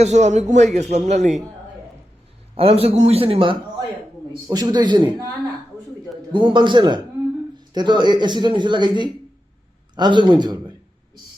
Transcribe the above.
গেছো, আমি ঘুমাই গেছিলাম না নি? আরামসে ঘুম হইছে নি মা? অসুবিধা হয়েছে নি? না না, অসুবিধা হইতো। ঘুম ভাঙছে না? তে তো এসিটা নিচে লাগাই দিই, আরামসে ঘুমাইতে পারবে।